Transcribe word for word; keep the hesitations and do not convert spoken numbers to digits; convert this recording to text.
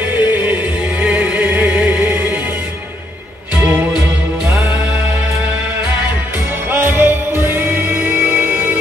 For the land of the free.